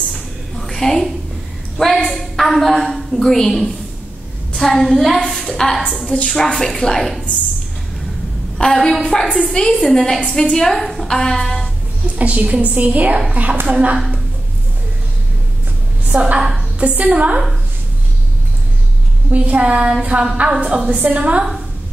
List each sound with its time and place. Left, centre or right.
0.1 s a sound: centre
2.0 s a woman's voice: centre
8.7 s a woman's voice: centre
9.4 s a woman's voice: centre
12.2 s a woman's voice: right
16.1 s a woman's voice: centre
19.3 s a woman's voice: right